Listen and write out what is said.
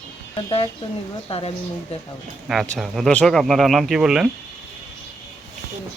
দায়িত্ব নিব তার আমি মুখ দেখাবো। আচ্ছা, তো দর্শক, আপনারা নাম কি বললেন?